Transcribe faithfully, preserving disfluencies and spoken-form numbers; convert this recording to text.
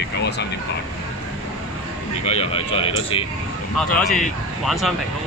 九啊三點八。而家又係再嚟多次。啊，最後一次玩雙屏嗰個。